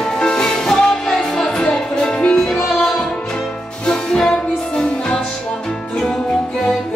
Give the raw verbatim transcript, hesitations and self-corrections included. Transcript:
In potlej sva se prepirala, dokler nisem našla drugega.